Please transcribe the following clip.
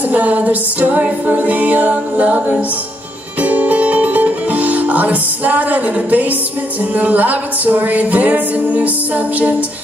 Another story for the young lovers. On a slab in a basement in the laboratory, there's a new subject.